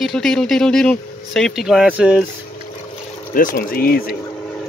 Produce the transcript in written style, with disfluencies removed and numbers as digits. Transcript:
Safety glasses. This one's easy.